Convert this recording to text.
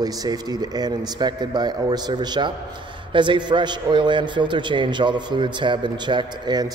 Safetied and inspected by our service shop. Has a fresh oil and filter change. All the fluids have been checked and